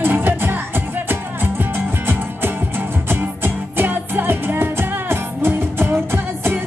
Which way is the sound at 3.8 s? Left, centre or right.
Right.